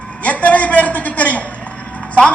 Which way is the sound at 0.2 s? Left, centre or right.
Left.